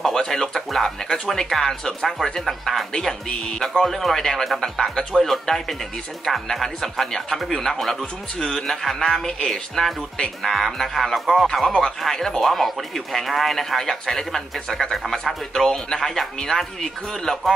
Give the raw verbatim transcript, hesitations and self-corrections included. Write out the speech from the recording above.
บอกว่าใช้รกจากกุหลาบเนี่ยก็ช่วยในการเสริมสร้างคอลลาเจนต่างๆได้อย่างดีแล้วก็เรื่องรอยแดงรอยดำต่างๆก็ช่วยลดได้เป็นอย่างดีเช่นกันนะคะที่สำคัญเนี่ยทำให้ผิวหน้าของเราดูชุ่มชื้นนะคะหน้าไม่เอจหน้าดูเต่งน้ำนะคะแล้วก็ถามว่าเหมาะกับใครก็จะบอกว่าเหมาะกับคนที่ผิวแพ้ง่ายนะคะอยากใช้อะไรที่มันเป็นสารสกัดจากธรรมชาติโดยตรงนะคะอยากมีหน้าที่ดีขึ้นแล้วก็